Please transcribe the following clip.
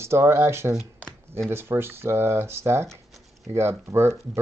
Star action in this first stack. We got Bert.